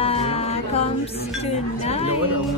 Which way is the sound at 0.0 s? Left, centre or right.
Centre.